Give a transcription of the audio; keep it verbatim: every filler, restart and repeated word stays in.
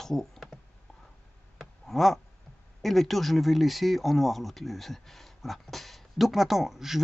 Trop. Voilà. Et le vecteur, je le vais laisser en noir, l'autre. Voilà. Donc maintenant, je vais